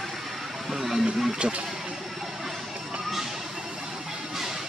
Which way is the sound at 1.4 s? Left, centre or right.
Right.